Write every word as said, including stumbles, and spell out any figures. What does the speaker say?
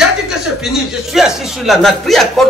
J'ai dit que c'est fini, je suis assis sur la natte, pris encore.